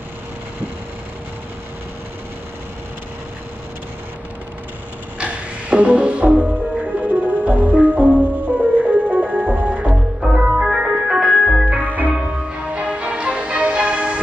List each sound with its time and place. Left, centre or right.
5.2 s music: right
10.5 s organ: centre
11.3 s music: centre
11.8 s music: left
12.2 s music: right